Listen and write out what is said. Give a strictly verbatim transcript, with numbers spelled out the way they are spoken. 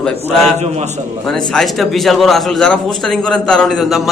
ভাই, পুরা মানে সাইজটা বিশাল বড়। আসলে যারা পোস্টারিং করেন তারাও নিতেন। দাম।